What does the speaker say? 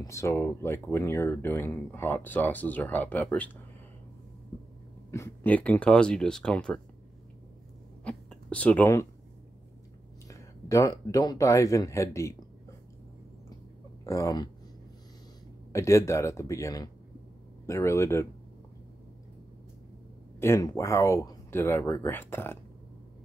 So, like when you're doing hot sauces or hot peppers, it can cause you discomfort. So don't dive in head deep. I did that at the beginning. I really did. And wow, did I regret that.